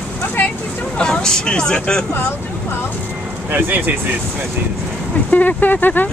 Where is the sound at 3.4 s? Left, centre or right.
Right.